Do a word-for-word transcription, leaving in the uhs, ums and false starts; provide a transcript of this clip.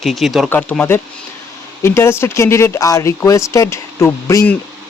কী কী দরকার তোমাদের। Interested candidate are requested to bring.